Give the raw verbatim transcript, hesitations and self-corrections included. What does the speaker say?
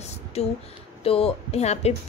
two. तो यहाँ पे।